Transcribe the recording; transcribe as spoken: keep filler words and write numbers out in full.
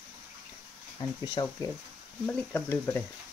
And we shall give Malik a blueberry.